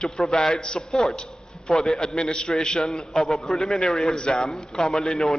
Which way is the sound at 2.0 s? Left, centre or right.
Centre.